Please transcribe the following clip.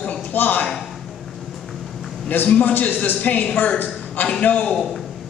Comply. And as much as this pain hurts, I know.